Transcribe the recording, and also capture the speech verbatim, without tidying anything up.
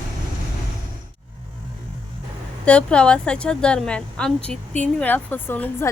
तर प्रवासाच्या दरम्यान आमची तीन वेळा फसवणूक झाली.